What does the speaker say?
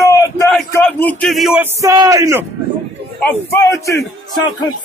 Lord thy God will give you a sign. A virgin shall conceive.